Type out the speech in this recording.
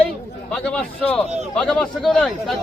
পাকা 500, পাকা 500 কেউ নাই।